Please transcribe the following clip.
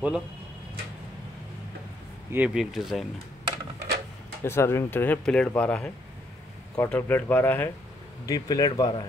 बोलो। ये भी एक डिज़ाइन है। ये सर्विंग ट्रे है, प्लेट 12 है, क्वार्टर प्लेट 12 है, डीप प्लेट 12 है।